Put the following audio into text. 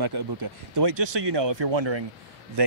Ibuka. The way, just so you know, if you're wondering,